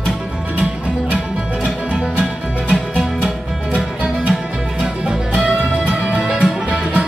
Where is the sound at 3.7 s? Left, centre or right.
Right.